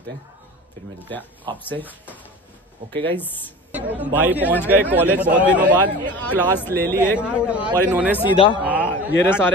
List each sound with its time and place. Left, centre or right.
1.6 s speech: centre
3.7 s speech: centre
5.6 s speech: right
6.0 s speech: centre
7.2 s a man's voice: centre
8.3 s speech: centre
8.6 s a sound: centre